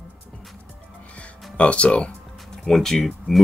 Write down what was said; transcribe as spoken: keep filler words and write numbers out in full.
Also, once you move